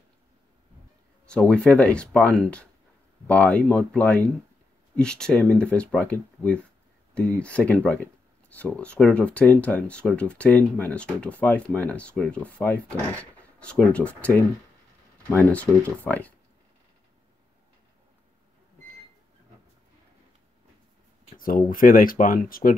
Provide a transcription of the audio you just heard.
So we further expand by multiplying each term in the first bracket with the second bracket. So square root of 10 times square root of 10 minus square root of 5 minus square root of 5 times square root of 10 minus square root of 5. So we further expand square root